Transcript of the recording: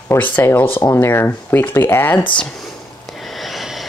or sales on their weekly ads.